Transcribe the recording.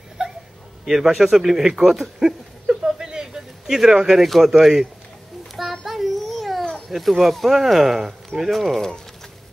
Y el payaso el coto. ¿Quién trabaja en el coto ahí? Papá mío. Es tu papá. Mirá.